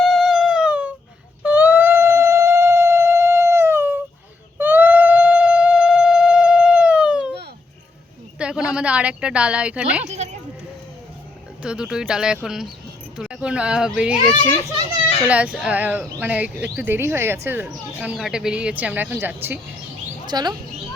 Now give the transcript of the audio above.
তো এখন আমাদের আর একটা ডালা এখানে, তো দুটোই ডালা এখন বেরিয়ে গেছি, চলে মানে একটু দেরি হয়ে গেছে, এখন ঘাটে বেরিয়ে গেছি আমরা, এখন যাচ্ছি। চলো।